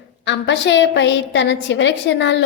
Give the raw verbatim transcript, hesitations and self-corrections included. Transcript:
అంపశయ్యపై తన చివరి క్షణాల్లో.